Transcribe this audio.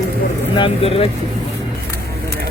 নাম ধরে রাখছি।